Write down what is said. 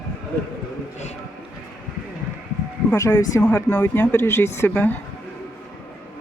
Бажаю всім гарного дня, бережіть себе.